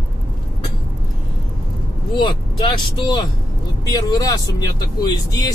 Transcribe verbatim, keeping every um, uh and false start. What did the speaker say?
Вот, так что вот первый раз у меня такое здесь.